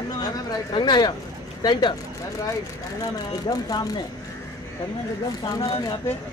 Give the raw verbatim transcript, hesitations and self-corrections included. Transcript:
Kangana here, centre. एकदम सामने, कंगना एकदम सामने यहाँ पे।